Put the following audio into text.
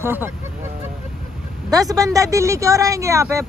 10 बंदे दिल्ली के और आएंगे यहाँ पे।